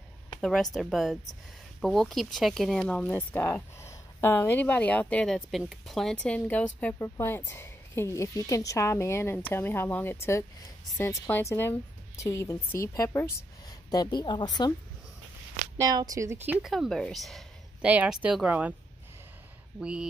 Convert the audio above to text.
The rest are buds. But we'll keep checking in on this guy. Anybody out there that's been planting ghost pepper plants, if you can chime in and tell me how long it took since planting them to even see peppers, that'd be awesome. Now to the cucumbers. They are still growing. We